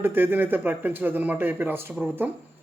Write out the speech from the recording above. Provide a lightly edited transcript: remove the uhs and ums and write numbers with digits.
తేదీని అయితే ప్రకటించలేదన్నమాట ఏపీ రాష్ట్ర ప్రభుత్వం.